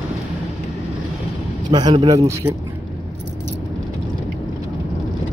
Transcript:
تمحن بنادم مسكين.